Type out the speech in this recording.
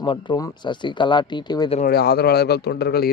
மற்றும் சசிகலா, டிடிவி தினகரனுடைய ஆதரவாளர்கள், தொண்டர்கள்.